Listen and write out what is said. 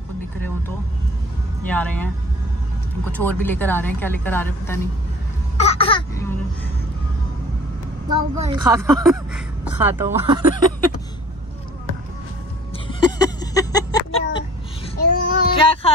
दिख रहे हो तो ये आ रहे हैं, कुछ और भी लेकर आ रहे हैं, क्या लेकर आ रहे हैं पता नहीं। खाता हूँ। क्या खा।